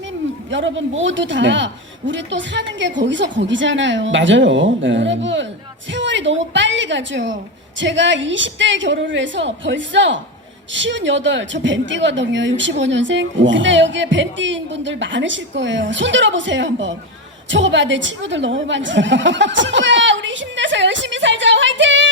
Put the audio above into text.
시민 여러분 모두 다 우리 또 사는 게 거기서 거기잖아요. 맞아요. 네. 여러분 세월이 너무 빨리 가죠. 제가 20대에 결혼을 해서 벌써 58, 저 뱀띠거든요. 65년생. 와. 근데 여기에 뱀띠인 분들 많으실 거예요. 손 들어보세요 한번. 저거 봐, 내 친구들 너무 많지. 친구야, 우리 힘내서 열심히 살자. 화이팅!